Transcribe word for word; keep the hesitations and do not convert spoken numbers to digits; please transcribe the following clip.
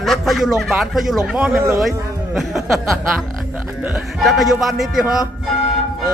รถเขาอยู่โรงพยาบาลเขาอยู่โรงหม้อแม่งเลย จักรอยู่บ้านนี้ติฮะ